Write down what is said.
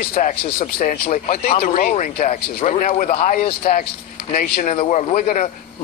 Taxes substantially. I think I'm lowering taxes. Right now, we're the highest taxed nation in the world. We're going to